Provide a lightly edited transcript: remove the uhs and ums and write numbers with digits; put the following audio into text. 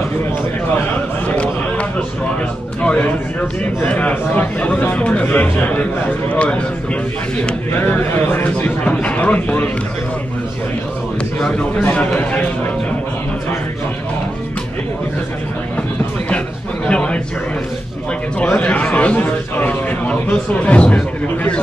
Oh yeah. Oh yeah. I run four of them. I have no. No, I'm serious. Like it's all. Oh, that's interesting.